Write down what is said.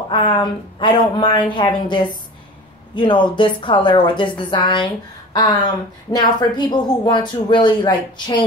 I don't mind having this, you know, this color or this design. Now for people who want to really like change